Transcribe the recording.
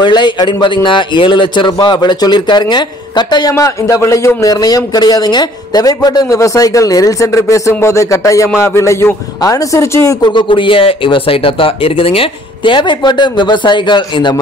விலை அப்படின்னு பாத்தீங்கன்னா 7 லட்சம் ரூபாய் விலை சொல்லியிருக்காருங்க. கட்டாயமா இந்த விலையும் நிர்ணயம் கிடையாதுங்க. தேவைப்படும் விவசாயிகள் நேரில் சென்று பேசும்போது கட்டாயமா விலையும் அனுசரிச்சு கொடுக்கக்கூடிய விவசாயிட்ட தான் இருக்குதுங்க. தேவைப்படும் விவசாயிகள் இந்த